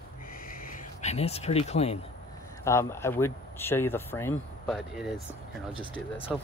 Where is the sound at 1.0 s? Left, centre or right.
Left.